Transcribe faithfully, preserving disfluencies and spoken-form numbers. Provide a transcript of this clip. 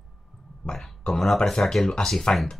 Bueno, como no aparece aquí el Así Find.